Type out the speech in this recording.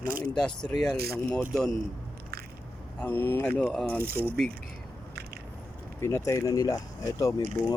Ng industrial ng Modon ang tubig. Pinatay na nila. Ito, may bunga.